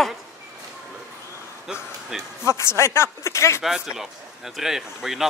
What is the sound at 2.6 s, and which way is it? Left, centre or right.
Speech, left.